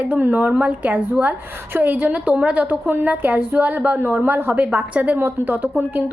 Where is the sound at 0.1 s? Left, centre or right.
Right.